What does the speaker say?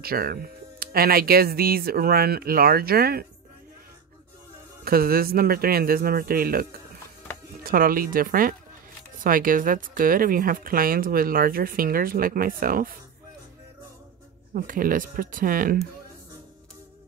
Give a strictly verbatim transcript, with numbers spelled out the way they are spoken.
And I guess these run larger because this number three and this number three look totally different. So I guess that's good if you have clients with larger fingers like myself. Okay, let's pretend.